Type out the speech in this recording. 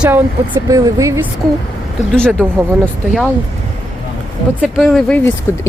Ще он поцепили вивіску. Тут дуже довго воно стояло. Поцепили вивіску.